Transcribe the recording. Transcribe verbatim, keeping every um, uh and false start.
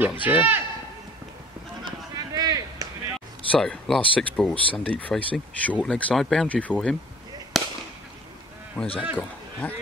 Runs there. So, last six balls, Sandeep facing, short leg side boundary for him. Where's that gone? That